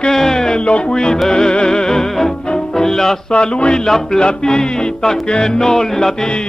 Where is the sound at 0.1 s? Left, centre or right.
Centre.